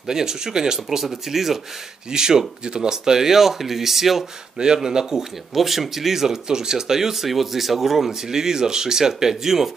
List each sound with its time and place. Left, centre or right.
0.0 s speech: centre
1.3 s speech: centre
2.0 s speech: right